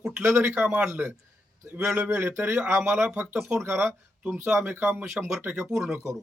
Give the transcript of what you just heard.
कुठलं जरी काम आणलं वेळोवेळी तरी आम्हाला फक्त फोन करा, तुमचं आम्ही काम 100% पूर्ण करू.